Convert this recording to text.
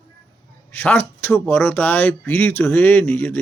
স্বার্থপরতায় পীড়িত হয়ে নিজেদের।